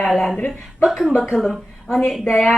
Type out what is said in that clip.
Değerlendirin. Bakın bakalım hani değer.